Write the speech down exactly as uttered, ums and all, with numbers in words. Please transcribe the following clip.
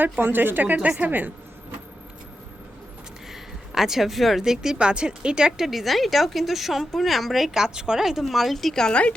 পঞ্চাশ টাকার দেখাবেন। আচ্ছা ভিউয়ার্স, দেখতেই পাচ্ছেন এটা একটা ডিজাইন, এটাও কিন্তু সম্পূর্ণ আমরাই কাজ করা, একদম মাল্টি কালার।